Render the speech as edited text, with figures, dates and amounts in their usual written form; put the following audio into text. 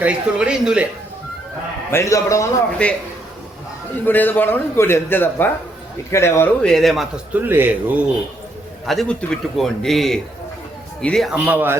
క్రైస్తవులు కూడా హిందువులే. బయలు దొప్పడం వల్ల ఒకటే, ఇంకోటి ఏదో పోవడం వల్ల ఇంకోటి, అంతే తప్ప ఇక్కడ ఎవరు వేరే మతస్థులు లేరు. అది గుర్తుపెట్టుకోండి. ఇది అమ్మవారి.